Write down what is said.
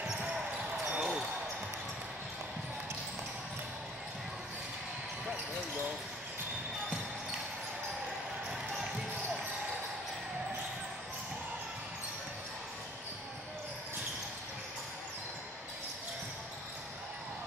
There we go.